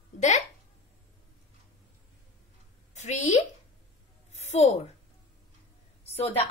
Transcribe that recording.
Then 3, 4. So the